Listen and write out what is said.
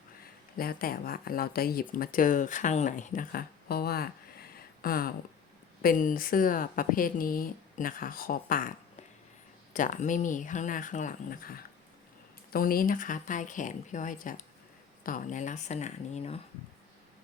แล้วแต่ว่าเราจะหยิบมาเจอข้างไหนนะคะ เพราะว่า เป็นเสื้อประเภทนี้นะคะ คอปาด จะไม่มีข้างหน้าข้างหลังนะคะ ตรงนี้นะคะใต้แขนพี่อ้อยจะ ต่อในลักษณะนี้เนาะ